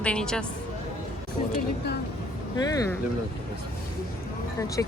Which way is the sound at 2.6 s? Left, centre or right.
Centre.